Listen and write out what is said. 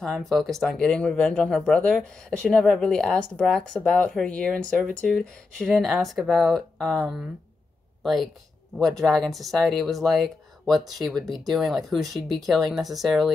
Time focused on getting revenge on her brother that she never really asked Brax about her year in servitude. She didn't ask about, like, what Dragon Society was like, what she would be doing, like who she'd be killing necessarily.